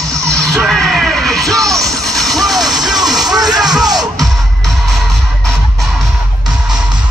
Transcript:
3, 2, 1, 2, 3, go!